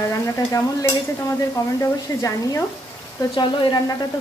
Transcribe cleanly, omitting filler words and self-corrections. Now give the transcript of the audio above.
রান্নাটা কেমন লেগেছে তোমাদের কমেন্ট অবশ্যই জানিও। তো চলো, এই রান্নাটা তো।